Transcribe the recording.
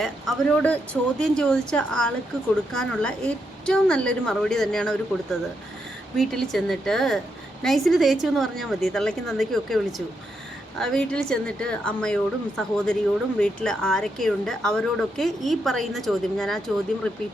അവരോട് ചോദ്യം ചോദിച്ച ആൾക്ക് കൊടുക്കാനുള്ള ഏറ്റവും നല്ലൊരു മറുപടി തന്നെയാണ് അവർ കൊടുത്തത്. വീട്ടിൽ ചെന്നിട്ട് നൈസിന് തേച്ചു എന്ന് പറഞ്ഞാൽ മതി, തള്ളയ്ക്കും തന്തയ്ക്കും ഒക്കെ വിളിച്ചു. വീട്ടിൽ ചെന്നിട്ട് അമ്മയോടും സഹോദരിയോടും വീട്ടിൽ ആരൊക്കെയുണ്ട് അവരോടൊക്കെ ഈ പറയുന്ന ചോദ്യം, ഞാൻ ആ ചോദ്യം റിപ്പീറ്റ്.